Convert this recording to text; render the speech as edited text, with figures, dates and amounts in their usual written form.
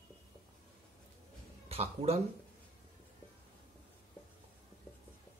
ঠাকুরান।